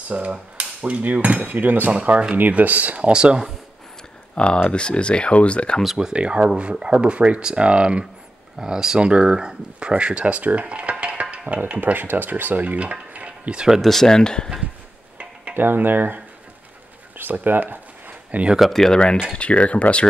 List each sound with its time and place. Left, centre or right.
0.1 s speech: right
3.1 s speech: centre
4.6 s speech: left
5.9 s speech: centre
11.8 s speech: right
13.7 s speech: centre
15.5 s speech: right
17.2 s a sound: right
18.6 s speech: centre
19.3 s speech: left